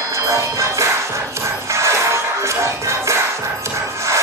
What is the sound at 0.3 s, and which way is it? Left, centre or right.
Music, right.